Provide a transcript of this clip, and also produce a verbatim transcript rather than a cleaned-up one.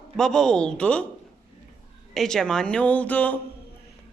Baba oldu. Ecem anne oldu.